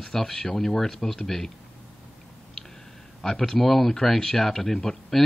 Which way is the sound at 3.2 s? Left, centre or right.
Centre.